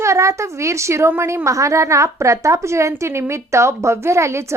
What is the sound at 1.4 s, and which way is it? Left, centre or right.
A woman's voice, right.